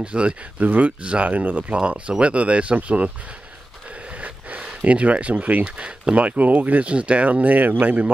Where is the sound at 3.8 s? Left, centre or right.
Right.